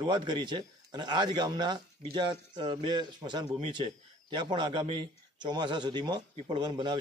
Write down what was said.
શરૂઆત કરી છે અને આ જ ગામના બીજા બે સ્મશાન ભૂમિ છે ત્યાં પણ આગામી ચોમાસા સુધીમાં પીપળવન બનાવશે.